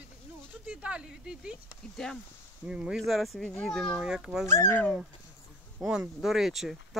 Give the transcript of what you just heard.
Ну, туди далі відійдіть. Ідемо. І ми зараз відійдемо, як вас знімемо. Он, до речі,